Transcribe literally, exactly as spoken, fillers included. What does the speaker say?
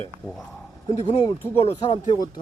와. 근데 그놈을 두 발로 사람 태우고.